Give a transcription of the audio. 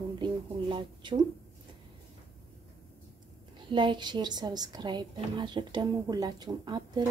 ሁላችሁም like፣ share፣ subscribe በማድረግ ደግሞ ሁላችሁም አበረ።